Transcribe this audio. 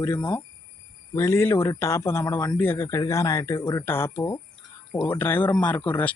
സൗകര്യമോ, വെളിയിൽ ഒരു ടാപ്പ്, നമ്മുടെ വണ്ടിയൊക്കെ കഴുകാനായിട്ട് ഒരു ടാപ്പോ, ഡ്രൈവർമാർക്ക് റെസ്റ്റ്.